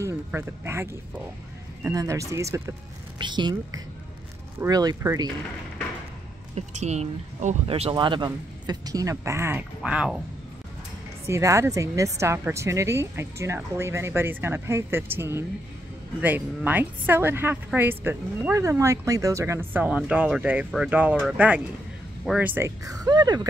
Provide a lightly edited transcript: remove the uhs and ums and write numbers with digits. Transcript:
For the baggie full. And then there's these with the pink, really pretty. 15. Oh, there's a lot of them. 15 a bag. Wow. See, that is a missed opportunity. I do not believe anybody's going to pay 15. They might sell at half price, but more than likely those are going to sell on dollar day for $1 a baggie. Whereas they could have